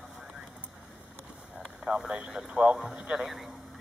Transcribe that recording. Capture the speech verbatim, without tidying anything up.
That's a combination of twelve and skinny.